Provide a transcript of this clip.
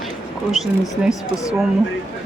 Кожен з них по-своєму.